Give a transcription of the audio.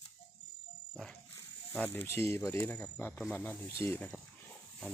หน้านิ้วชี้พอดีนะครับหน้าประมาณหน้านิ้วชี้นะครับ